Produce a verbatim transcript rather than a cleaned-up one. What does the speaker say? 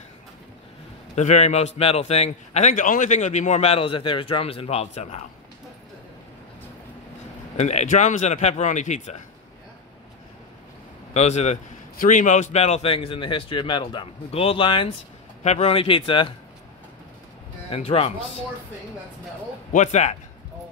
The very most metal thing. I think the only thing that would be more metal is if there was drums involved somehow. And uh, drums and a pepperoni pizza. Yeah. Those are the three most metal things in the history of metaldom. Gold lines, pepperoni pizza, and, and drums. One more thing that's metal. What's that?